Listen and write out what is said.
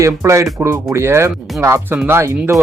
Employed கொடுக்கக்கூடிய option தான் இந்த.